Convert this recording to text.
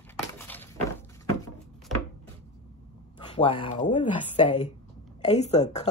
Wow, what did I say? Ace of Cups.